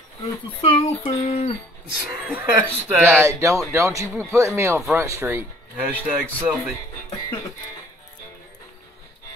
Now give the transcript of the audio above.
It's a selfie. Hashtag. Don't you be putting me on Front Street. Hashtag selfie.